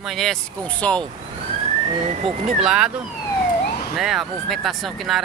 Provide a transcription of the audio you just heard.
Amanhece com o sol um pouco nublado, né? A movimentação aqui na área.